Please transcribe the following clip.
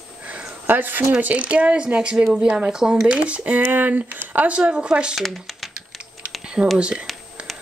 That's pretty much it, guys. Next video will be on my clone base, and I also have a question. What was it?